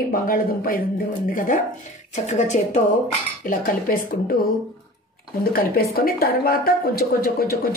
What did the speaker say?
బంగాళదుంప ఇది ఉంది కదా, చక్కగా చేత్తో ఇలా కలిపేసుకుంటూ ముందు కలిపేసుకొని తర్వాత కొంచెం కొంచెం కొంచెం కొంచెం.